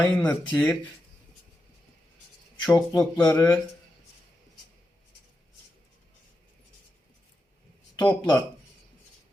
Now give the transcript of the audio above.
Aynı tip çoklukları topla.